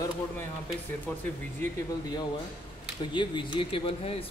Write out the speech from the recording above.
Motherboard में यहाँ पे सिर्फ और सिर्फ VGA cable दिया हुआ है, तो ये VGA cable है।